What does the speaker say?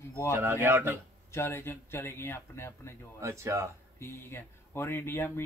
वो चला गया होटल। चले गए अपने अपने जो है। अच्छा। ठीक है, और इंडिया।